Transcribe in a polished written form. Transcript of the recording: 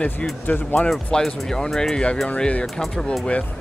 If you want to fly this with your own radio, you have your own radio that you're comfortable with.